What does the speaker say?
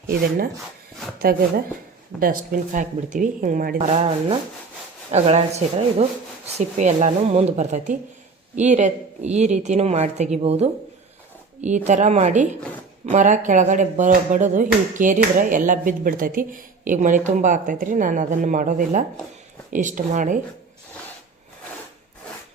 ಇದನ್ನು ತೆಗೆದು ಡಸ್ಟ್ಬಿನ್ಗೆ ಹಾಕಿಬಿಡ್ತೀವಿ. ಹಿಂಗೆ ಮಾಡಿ ಮರವನ್ನು ಅಗಳಾಡಿಸಿದ್ರೆ ಇದು ಸಿಪ್ಪೆ ಎಲ್ಲನೂ ಮುಂದೆ ಬರ್ತೈತಿ. ಈ ರೀತಿಯೂ ಮಾಡಿ ತೆಗಿಬೋದು. ಈ ಥರ ಮಾಡಿ ಮರ ಕೆಳಗಡೆ ಬಡಿದು ಹಿಂಗೆ ಕೇರಿದ್ರೆ ಎಲ್ಲ ಬಿದ್ದು ಬಿಡ್ತೈತಿ. ಈಗ ಮನೆ ತುಂಬ ಆಗ್ತೈತಿ ರೀ. ನಾನು ಅದನ್ನು ಮಾಡೋದಿಲ್ಲ. ಇಷ್ಟು ಮಾಡಿ.